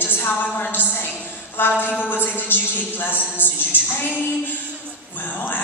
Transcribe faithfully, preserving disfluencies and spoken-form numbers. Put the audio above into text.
Just how I learned to sing. A lot of people would say, did you take lessons? Did you train? Well,